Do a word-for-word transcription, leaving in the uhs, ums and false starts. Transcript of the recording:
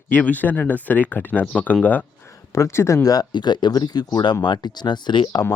ఏ విషయాన్నైనా సరే కఠినాత్మకంగా, ఖచ్చితంగా ఇక ఎవరికి కూడా మాటిచ్చినా సరే ఆ.